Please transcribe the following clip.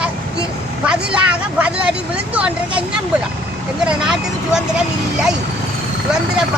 பதிலாக பதிலடி விழுந்து கொண்டிருக்க இன்னும் விழும். எங்கட நாட்டுக்கு சுதந்திரம் இல்லை. சுதந்திர.